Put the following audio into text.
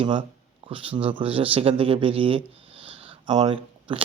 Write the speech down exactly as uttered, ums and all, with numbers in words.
খুব সুন্দর করেছে। সেখান থেকে বেরিয়ে আমার।